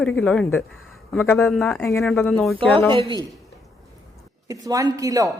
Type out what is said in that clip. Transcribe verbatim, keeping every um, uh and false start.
ഒരു കിലോ ഉണ്ട്. നമുക്കത് എന്നാൽ എങ്ങനെയുണ്ടെന്ന് നോക്കിയാലോ? Heavy. It's one kilo.